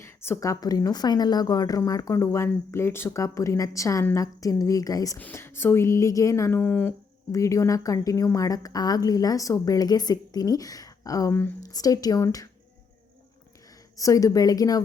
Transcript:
ಸುಖಾಪುರಿನೂ ಫೈನಲಾಗಿ order ಮಾಡಿಕೊಂಡು ಒಂದು plate ಸುಖಾಪುರಿನ ಚೆನ್ನಾಗಿ ತಿಂದ್ವಿ ಗೈಸ್. ಸೊ ಇಲ್ಲಿಗೆ ನಾನು ವೀಡಿಯೋನ ಕಂಟಿನ್ಯೂ ಮಾಡೋಕ್ಕೆ ಆಗಲಿಲ್ಲ. ಸೊ ಬೆಳಗ್ಗೆ ಸಿಗ್ತೀನಿ, stay tuned. So ಇದು ಬೆಳಗಿನ.